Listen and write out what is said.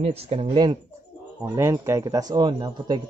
Units kanang length. O length kay katason, naa pod tay.